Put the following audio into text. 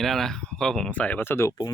แล้วนะเพราะผมใส่วัสดุปรุง